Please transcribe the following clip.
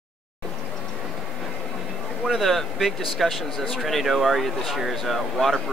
One of the big discussions that's trending at ORU this year is water.